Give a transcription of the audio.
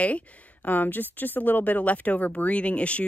Just a little bit of leftover breathing issues.